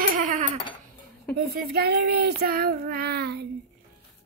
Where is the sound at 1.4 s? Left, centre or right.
Right.